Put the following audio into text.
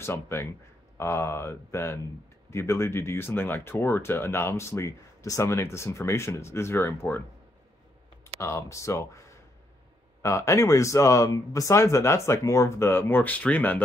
Something, then the ability to use something like Tor to anonymously disseminate this information is very important. Anyways, besides that, that's like more of the more extreme end.